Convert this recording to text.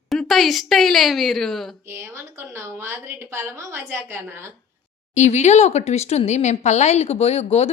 అంత ఇష్టైలే మీరు. ఏమనుకున్నావు, మాదిరెడ్డి పాలమా మజాకానా? ఈ వీడియోలో ఒక ట్విస్ట్ ఉంది. మేము పల్లాయిలకు పోయి గోధుమ.